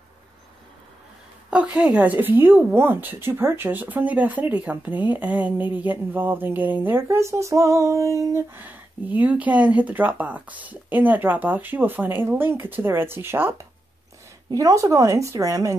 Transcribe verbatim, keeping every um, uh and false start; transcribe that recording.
Okay, guys, if you want to purchase from the Bathinity Company and maybe get involved in getting their Christmas line, you can hit the Dropbox. In that Dropbox, you will find a link to their Etsy shop. You can also go on Instagram and